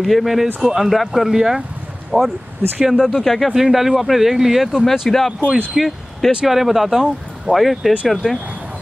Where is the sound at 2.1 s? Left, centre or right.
Right.